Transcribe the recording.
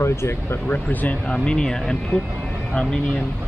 Project, but represent Armenia and put Armenian